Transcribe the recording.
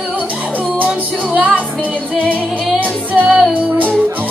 Won't you ask me to dance? Oh.